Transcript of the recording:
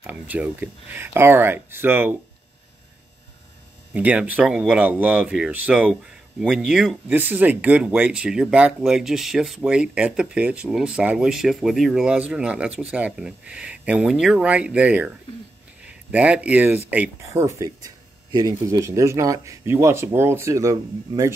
I'm joking. All right, so again, I'm starting with what I love here. So this is a good weight shift. Your back leg just shifts weight at the pitch, a little sideways shift, whether you realize it or not, that's what's happening. And when you're right there, that is a perfect hitting position. There's not, if you watch the World Series, the Major